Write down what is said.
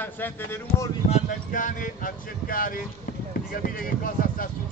Sente dei rumori, manda il cane a cercare di capire che cosa sta succedendo.